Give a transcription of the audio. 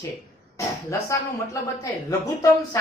છે. લસાનો મતલબ જ થાય લઘુત્તમ.